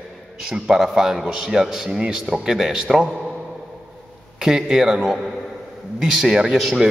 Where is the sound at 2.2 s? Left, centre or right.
Centre.